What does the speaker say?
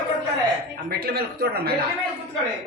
ಬರ್ತಾರೆ. ಆ ಮೆಟ್ಲ ಮೇಲೆ ಕೂತ್ಕೊಳ್ರಮ್ಮ ಎಲ್ಲ. ಮೆಟ್ಲ ಮೇಲೆ ಕುತ್ಕೊಳ್ಳಿ.